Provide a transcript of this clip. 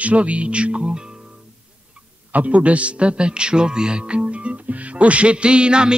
Človíčku, a bude z tebe člověk ušitý na.